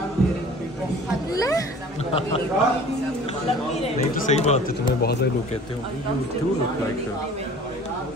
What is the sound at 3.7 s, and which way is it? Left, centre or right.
Speech, left.